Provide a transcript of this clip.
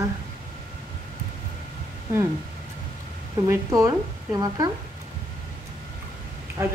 Tomato ni saya makan.